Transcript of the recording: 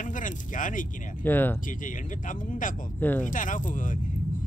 하는 거는 그 안에 있긴 해. 예. 이제 열매 따먹는다고 예. 비단하고 그.